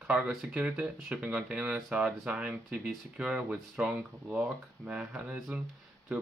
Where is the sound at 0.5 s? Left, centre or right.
Centre.